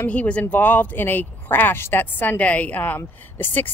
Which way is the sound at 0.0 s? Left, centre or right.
Left.